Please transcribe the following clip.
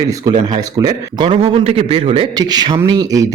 School and high স্কুলের গণভবন থেকে বের হলে ঠিক সামনেই এই।